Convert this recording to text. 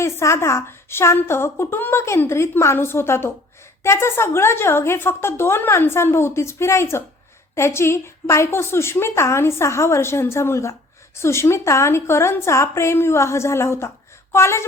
साधा, शांत, कुटुंब केंद्रित माणूस होता तो. त्याचं सगळं जग हे फक्त दोन माणसांभोवतीच फिरायचं, त्याची बायको सुष्मिता आणि 6 वर्षांचा मुलगा. सुष्मिता आणि करणचा प्रेमविवाह झाला होता. कॉलेज.